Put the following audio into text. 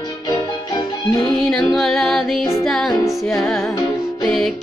Mirando a la distancia.